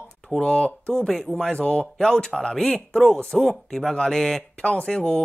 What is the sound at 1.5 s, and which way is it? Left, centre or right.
Speech, centre.